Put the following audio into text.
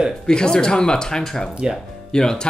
Because they're talking about time travel. Yeah. You know,